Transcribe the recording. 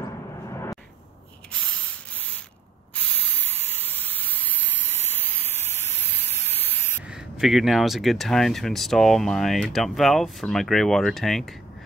Figured now is a good time to install my dump valve for my Graywater tank.